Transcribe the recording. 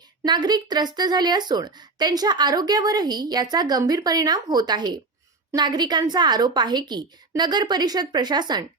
नागरिक त्रस्त झाले असून त्यांच्या आरोग्यावरही याचा गंभीर परिणाम होत आहे. नागरिकांचा आरोप आहे की नगर परिषद प्रशासन